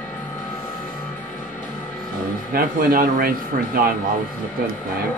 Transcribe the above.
So it's definitely not a race for a Dynamo, which is a good thing.